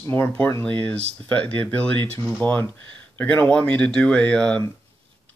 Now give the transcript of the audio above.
More importantly is the ability to move on. They're going to want me to do a